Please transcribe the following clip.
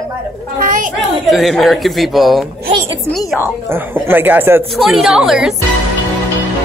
Hi. To the American people. Hey, it's me, y'all. Oh my gosh, that's $20.